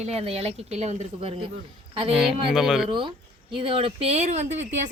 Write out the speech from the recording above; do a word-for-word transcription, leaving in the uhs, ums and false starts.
அந்த இலைக்கு கீழே வந்திருக்கு பாருங்க, அதே மாதிரி வரும். இதோட பேர் வந்து வித்தியாசம்.